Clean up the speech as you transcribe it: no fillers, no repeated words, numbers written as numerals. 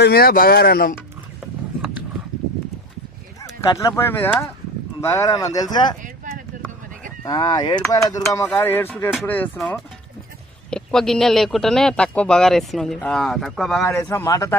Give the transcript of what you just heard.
మీద బగారన్నం, కట్టెల పొయ్యి మీద బగారన్నం తెలుసుగా. ఏడుపాయల దుర్గమ్మ కాడ ఏడ్చుకుంటూ ఏడ్చుకుంటూ చేస్తున్నాము. ఎక్కువ గిన్నెలు లేకుండానే తక్కువ బగారా వేస్తున్నాం. తక్కువ బగారా వేస్తున్నాం. మాట.